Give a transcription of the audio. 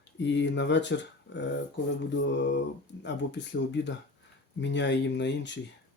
І на вечір, коли буду або після обіду, міняю їм на інший.